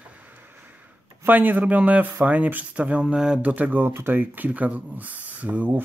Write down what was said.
Fajnie zrobione, fajnie przedstawione. Do tego tutaj kilka słów.